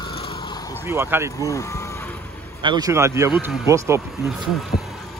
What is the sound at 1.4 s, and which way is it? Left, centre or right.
Speech, centre.